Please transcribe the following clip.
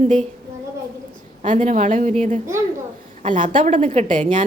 എന്തേ? അതെന്തിനാ വള ഊരിയത്? അല്ല, അതവിടെ നിൽക്കട്ടെ. ഞാൻ.